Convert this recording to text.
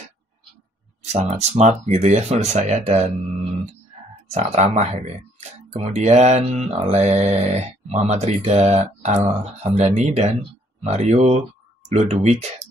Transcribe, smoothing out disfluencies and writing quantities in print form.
Sangat smart gitu ya menurut saya dan sangat ramah gitu ya. Kemudian oleh Muhammad Rida Al-Hamdani dan Mario Ludwig.